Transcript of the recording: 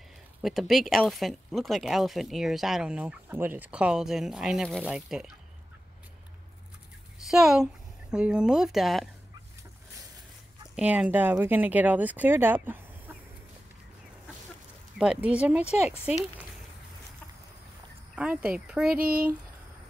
With the big elephant, look like elephant ears. I don't know what it's called, and I never liked it. So we removed that, and we're going to get all this cleared up. But these are my chicks, see? Aren't they pretty?